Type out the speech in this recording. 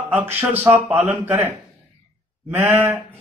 अक्षरशः पालन करें। मैं।